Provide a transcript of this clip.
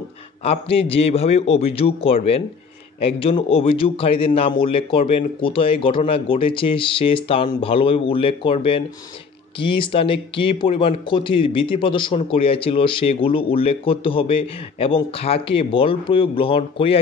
আপনি যেভাবে অভিযোগ করবেন, একজন অভিযোগকারীদের নাম উল্লেখ করবেন, কোথায় ঘটনা ঘটেছে সে স্থান ভালোভাবে উল্লেখ করবেন, কী স্থানে কী পরিমাণ ক্ষতির ভীতি প্রদর্শন করিয়াছিল সেগুলো উল্লেখ করতে হবে এবং কাকে বল প্রয়োগ গ্রহণ করিয়া।